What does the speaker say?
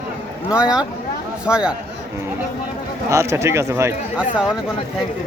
9868। আচ্ছা ঠিক আছে ভাই। আচ্ছা, অনেক অনেক thank you.